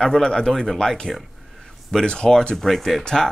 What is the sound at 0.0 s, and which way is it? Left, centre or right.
Speech, centre.